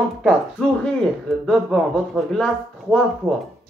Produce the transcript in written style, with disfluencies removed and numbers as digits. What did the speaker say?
4. Sourire devant votre glace 3 fois.